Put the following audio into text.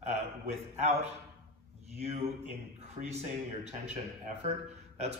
without you increasing your tension effort. That's